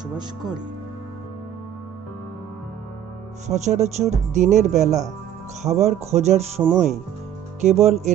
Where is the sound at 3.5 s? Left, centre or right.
Centre.